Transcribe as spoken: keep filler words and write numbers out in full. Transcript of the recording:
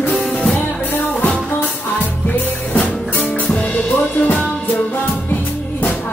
You never know how much I care. When you put your arms around me.